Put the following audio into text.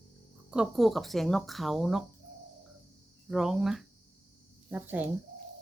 ควบคู่กับเสียงนกเขานก ร้องนะ รับแสง